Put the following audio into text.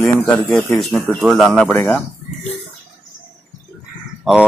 Clean करके फिर इसमें पेट्रोल डालना पड़ेगा। और।